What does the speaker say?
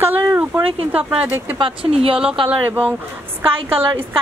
কালারের উপরে কিন্তু আপনারা দেখতে পাচ্ছেন ইয়েলো কালার এবং স্কাই কালার।